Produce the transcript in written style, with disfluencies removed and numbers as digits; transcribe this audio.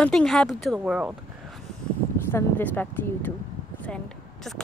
Something happened to the world. Send this back to YouTube. Send. Just kidding.